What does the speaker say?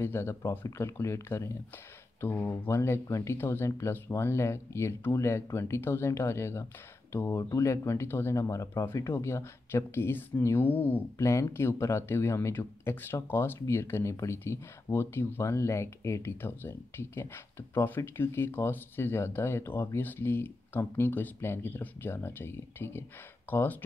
ज़्यादा profit calculate कर रहे हैं। तो 1,20,000 प्लस 1 लाख, ये 2,20,000 आ जाएगा। तो 2,20,000 हमारा प्रॉफिट हो गया, जबकि इस न्यू प्लान के ऊपर आते हुए हमें जो extra cost beer करनी पड़ी थी वो थी 1,80,000, ठीक है। तो प्रॉफिट क्योंकि कॉस्ट से ज़्यादा है तो ऑब्वियसली कंपनी को इस प्लान की तरफ जाना चाहिए, ठीक है। कॉस्ट।